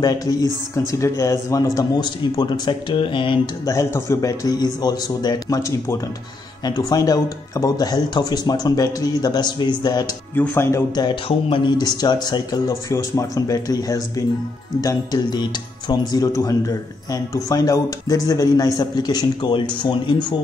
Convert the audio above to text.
Battery is considered as one of the most important factor, and the health of your battery is also that much important. And to find out about the health of your smartphone battery, the best way is that you find out that how many discharge cycle of your smartphone battery has been done till date from 0 to 100. And to find out, there is a very nice application called PhoneInfo.